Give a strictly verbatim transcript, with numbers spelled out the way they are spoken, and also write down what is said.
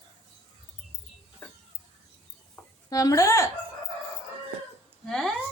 తమ్ముడు.